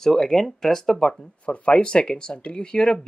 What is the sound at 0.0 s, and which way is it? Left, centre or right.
Speech, centre.